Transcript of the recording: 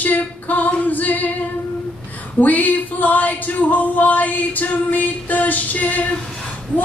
Ship comes in. We fly to Hawaii to meet the ship.